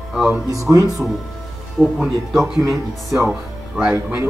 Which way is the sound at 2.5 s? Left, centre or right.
Right.